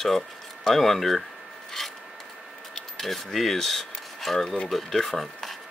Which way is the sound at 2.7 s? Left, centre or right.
Centre.